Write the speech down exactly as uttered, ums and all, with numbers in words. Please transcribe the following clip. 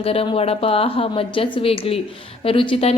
गरम वडापाव, हा मज्जाच वेगळी. रुचिताने.